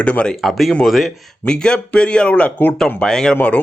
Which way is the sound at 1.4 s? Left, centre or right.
Centre.